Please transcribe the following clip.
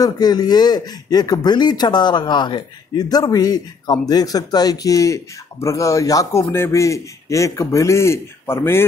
के लिए एक बलि चढ़ा रहा है। इधर भी हम देख सकता है कि याकूब ने भी एक बलि परमेश्वर।